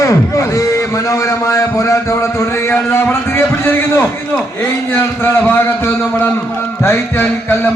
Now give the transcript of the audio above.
അതേ മനോഹരമായ പോരാട്ടം അവിടെ തുടരുകയാണ്. വടം തിരികെ പിടിച്ചിരിക്കുന്നു. ഏഞ്ചൽ ഭാഗത്ത് നിന്നും വടം ടൈറ്റൻ.